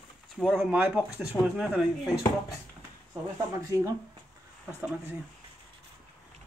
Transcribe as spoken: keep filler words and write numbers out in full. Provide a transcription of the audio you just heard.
It's more of a my box, this one, isn't it, than a face box. So where's that magazine gone? That's that magazine.